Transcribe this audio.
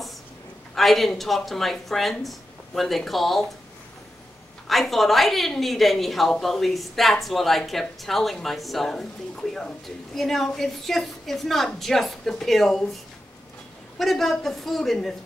I didn't talk to my friends when they called. I thought I didn't need any help, at least that's what I kept telling myself. Well, I think we all do that. You know, it's not just the pills. What about the food in this